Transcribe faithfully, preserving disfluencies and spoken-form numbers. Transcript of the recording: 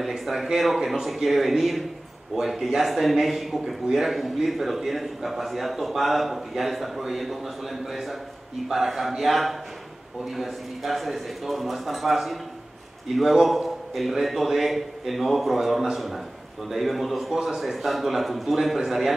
El extranjero que no se quiere venir, o el que ya está en México que pudiera cumplir pero tiene su capacidad topada porque ya le está proveyendo una sola empresa y para cambiar o diversificarse de sector no es tan fácil. Y luego el reto de el nuevo proveedor nacional, donde ahí vemos dos cosas, es tanto la cultura empresarial.